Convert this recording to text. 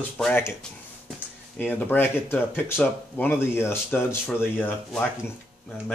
This bracket. And the bracket picks up one of the studs for the locking.